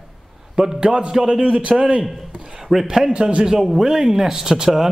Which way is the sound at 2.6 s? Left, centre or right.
Centre.